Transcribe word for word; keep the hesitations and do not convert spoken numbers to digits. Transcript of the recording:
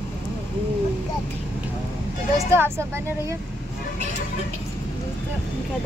तो दोस्तों आप सब बने रहिए। दोस्तों।